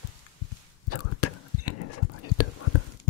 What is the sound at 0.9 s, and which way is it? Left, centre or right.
Whispering, left.